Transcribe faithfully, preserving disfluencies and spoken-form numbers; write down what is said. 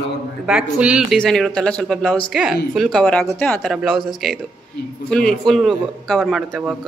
Back full design ಇರುತ್ತಲ್ಲ, ಸ್ವಲ್ಪ ಬ್ಲೌಸ್ಗೆ full cover ಆಗುತ್ತೆ. ಆ ಥರ ಬ್ಲೌಸಸ್ಗೆ ಇದು full full cover ಮಾಡುತ್ತೆ ವರ್ಕ್.